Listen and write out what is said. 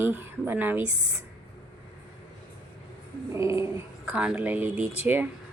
બનાવીશ. મેં ખાંડ લઈ લીધી છે.